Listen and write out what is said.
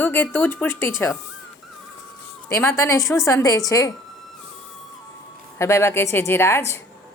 કે તું જ પુષ્ટિ છે, તેમાં તને શું સંદેહ છે? હરભાઈબા કહે છે, જે રાજ.